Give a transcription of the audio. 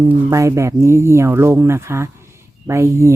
ใบแบบนี้เหี่ยวลงนะคะ ใบเหี่ยว